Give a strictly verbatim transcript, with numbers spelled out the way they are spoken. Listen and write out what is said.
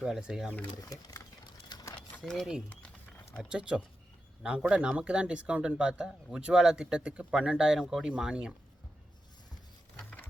வேலை செய்யாமல் இருந்திருக்கு. சரி, அச்சச்சோ, நான் கூட நமக்கு தான் டிஸ்கவுண்ட்டுன்னு பார்த்தா உஜ்வாலா திட்டத்துக்கு பன்னெண்டாயிரம் கோடி மானியம்.